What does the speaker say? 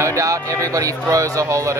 No doubt everybody throws a whole lot